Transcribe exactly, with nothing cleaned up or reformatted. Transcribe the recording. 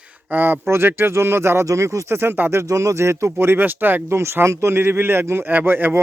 প্রজেক্টের জন্য যারা জমি খুঁজতেছেন তাদের জন্য, যেহেতু পরিবেশটা একদম শান্ত, নিরিবিলি একদম এবং।